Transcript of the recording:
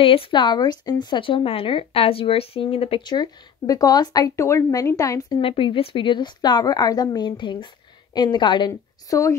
Place flowers in such a manner as you are seeing in the picture, because I told many times in my previous video, the flower are the main things in the garden. So